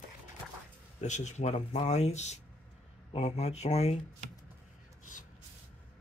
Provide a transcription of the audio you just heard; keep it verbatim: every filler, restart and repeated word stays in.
This is one of my, one of my drawings.